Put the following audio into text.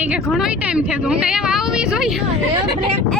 કે ઘણો ટાઈમ થયો, હું કઈ આવવી જોઈએ.